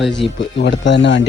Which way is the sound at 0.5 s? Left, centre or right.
Left.